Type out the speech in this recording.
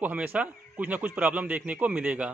हमेशा कुछ ना कुछ प्रॉब्लम देखने को मिलेगा।